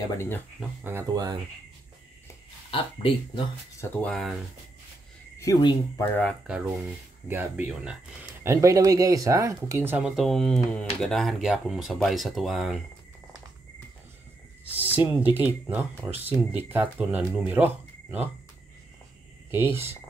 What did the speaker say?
Ba ninyo, no, ang atuang update, no, sa tuang hearing para karong gabi una. And by the way guys, ha, kung kinsa mo tong ganahan gyapon mo sabay sa tuang syndicate, no, or sindikato na numero, no. Okay.